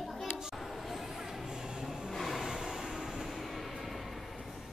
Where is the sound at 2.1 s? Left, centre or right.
Centre.